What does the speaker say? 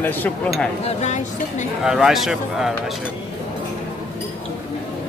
Là soup luôn hả? Rice soup này. Rice soup, rice soup.